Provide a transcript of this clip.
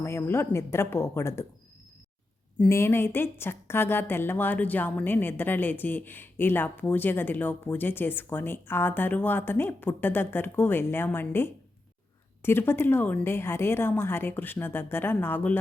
సమయంలో నిద్రపోకూడదు. నేనైతే చక్కగా తెల్లవారుజామునే నిద్రలేచి ఇలా పూజ గదిలో పూజ చేసుకొని ఆ తరువాతనే పుట్ట దగ్గరకు వెళ్ళామండి. తిరుపతిలో ఉండే హరే రామ హరే కృష్ణ దగ్గర నాగుల.